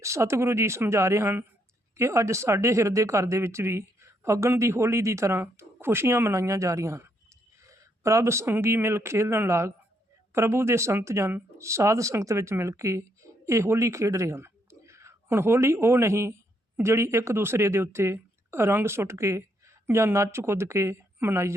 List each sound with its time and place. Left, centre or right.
0.0 s a woman's voice: right